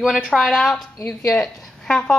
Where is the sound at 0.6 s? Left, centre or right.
Centre.